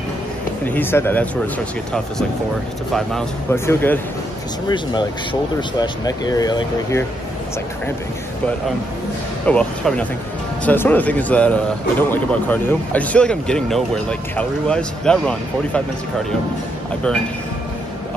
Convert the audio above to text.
And he said that that's where it starts to get tough, is like 4 to 5 miles. But I feel good. For some reason, my like shoulder slash neck area, like right here, it's like cramping. But oh well, it's probably nothing. So that's one of the things that I don't like about cardio. I just feel like I'm getting nowhere, like calorie wise. That run, 45 minutes of cardio, I burned